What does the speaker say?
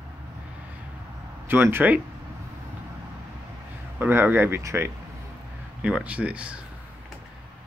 Do you want a treat? What about I gave you a treat? You watch this.